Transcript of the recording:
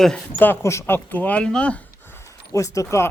Також актуальна ось така.